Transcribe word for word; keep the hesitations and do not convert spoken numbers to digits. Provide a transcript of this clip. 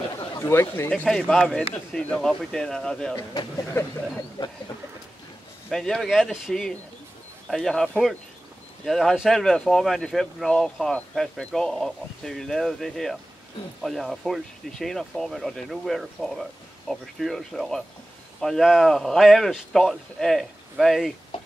Du er ikke den eneste. Det kan I bare vente til, når op i den alder der. Men jeg vil gerne sige, at jeg har fulgt, jeg har selv været formand i femten år fra Pasbjerggård og, og til vi lavede det her. Og jeg har fulgt de senere formand og den nuværende formand og bestyrelse. Og, og jeg er ræve stolt af, hvad I